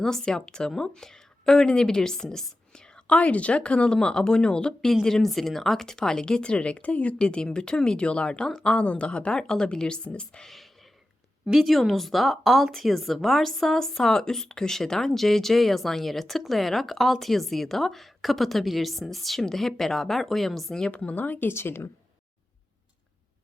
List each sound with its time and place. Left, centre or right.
0.0 s a woman's voice: centre
5.0 s speech: centre; by 7.2 s left
7.2 s speech: left
9.4 s speech: centre
10.4 s speech: centre
21.0 s speech: left
21.4 s speech: left